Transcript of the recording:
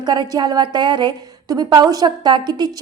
कराची हलवा तयार आहे. तुम्ही पाहू शकता किती.